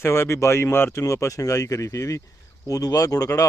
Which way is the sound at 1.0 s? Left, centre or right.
Left.